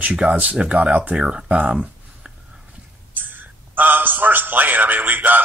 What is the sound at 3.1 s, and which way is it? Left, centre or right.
A man's voice, right.